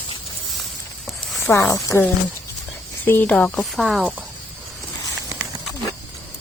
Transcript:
ฟ้าวเกิน สี่ดอกก็ฟ้าว